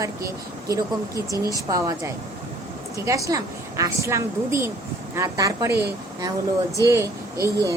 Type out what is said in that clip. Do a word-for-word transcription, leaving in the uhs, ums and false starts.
পার্কে কীরকম কী জিনিস পাওয়া যায়। ঠিক আসলাম আসলাম দুদিন, আর তারপরে হলো যে এই।